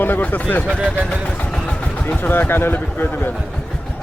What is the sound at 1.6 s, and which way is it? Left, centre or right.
Vehicle, centre.